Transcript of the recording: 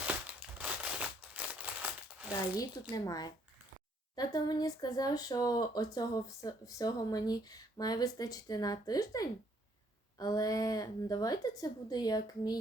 Да, її тут немає. Тато мені сказав, що оцього всього мені має вистачити на тиждень. Але давайте це буде як мій.